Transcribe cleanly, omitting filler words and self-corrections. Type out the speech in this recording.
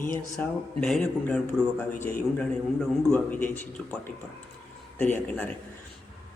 અહીંયા સાવ ડાયરેક્ટ ઊંડાણપૂર્વક આવી જાય, ઊંડાણે ઊંડું આવી જાય છે ચોપાટી પર, દરિયા કિનારે.